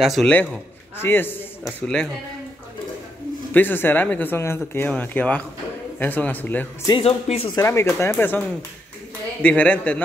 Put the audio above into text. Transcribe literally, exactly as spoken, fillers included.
Azulejo. Sí, es azulejo. Pisos cerámicos son estos que llevan aquí abajo. Esos son azulejos. Sí, son pisos cerámicos también, pero son diferentes, ¿no?